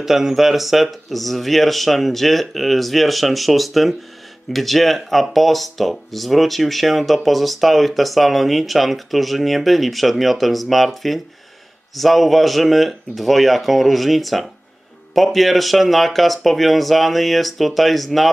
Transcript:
Ten werset z wierszem 6, gdzie apostoł zwrócił się do pozostałych Tesaloniczan, którzy nie byli przedmiotem zmartwień, zauważymy dwojaką różnicę. Po pierwsze, nakaz powiązany jest tutaj z